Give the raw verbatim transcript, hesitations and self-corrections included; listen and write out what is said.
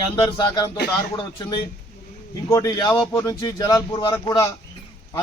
అందరి సహకారంతో ఆరు కూడా వచ్చింది. ఇంకోటి యావాపూర్ నుంచి జలాల్పూర్ వరకు కూడా.